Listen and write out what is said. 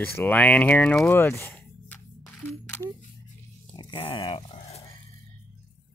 Just laying here in the woods. Check that out.